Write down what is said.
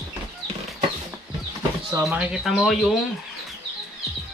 So makikita mo yung